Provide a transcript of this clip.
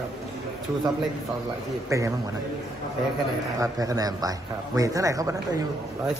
ชูซับเล็กสอนหลายที่ เป็นไงบ้างวันนั้น แพ้คะแนนครับ พลาดแพ้คะแนนไป ครับ เวทเท่าไหร่ครับวันนั้นเราอยู่ 100